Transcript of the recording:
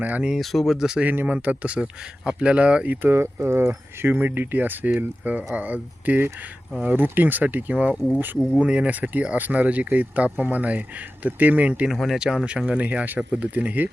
नाही. आणि सोबत जसं हे म्हणतात तसं आपल्याला इथं ह्युमिडिटी असेल, ते रुटिंगसाठी किंवा ऊस उगवून येण्यासाठी असणारं जे काही तापमान आहे, तर ते मेंटेन होण्याच्या अनुषंगाने हे अशा पद्धतीने हे.